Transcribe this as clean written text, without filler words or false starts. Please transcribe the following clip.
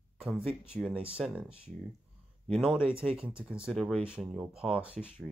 convict you and they sentence you, you know they take into consideration your past history.